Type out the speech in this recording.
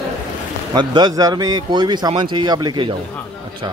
मतलब 10,000 में कोई भी सामान चाहिए, आप लेके जाओ. अच्छा.